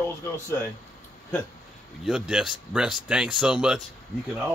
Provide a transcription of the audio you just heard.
I was gonna say, your breath stinks so much, you can